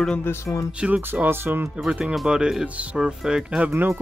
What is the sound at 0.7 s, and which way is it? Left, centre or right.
Speech, right.